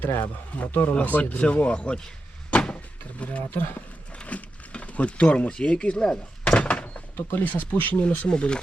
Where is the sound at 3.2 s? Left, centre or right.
Left.